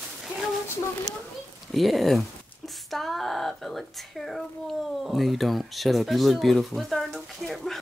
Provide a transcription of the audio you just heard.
You gonna watch a movie with me? Yeah. Stop. I look terrible. No, you don't. Shut up. You look beautiful. With our new camera.